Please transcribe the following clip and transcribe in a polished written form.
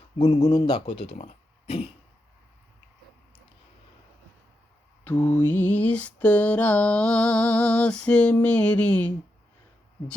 गुणगुणून दाखवतो तुम्हाला. तू इस तरह से मेरी.